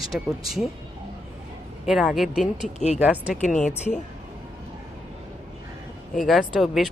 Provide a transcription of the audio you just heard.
চেষ্টা করছি। এর আগের দিন ঠিক এই গাছটাকে নিয়েছি, এই গাছটাও বেশ।